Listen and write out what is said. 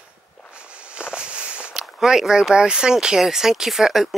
Right, Robo, thank you. Thank you for opening.